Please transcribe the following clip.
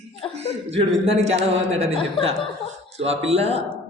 చూడు, వినడానికి చాలా బాగుందట, నేను చెప్తా. సో ఆ పిల్ల.